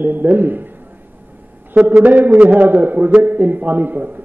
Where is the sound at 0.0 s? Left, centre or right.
Right.